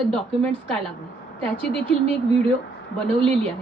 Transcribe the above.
Documents काय लागणार, त्याची देखील मी एक व्हिडिओ बनवलेली आहे.